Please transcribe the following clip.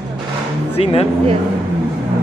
Singen?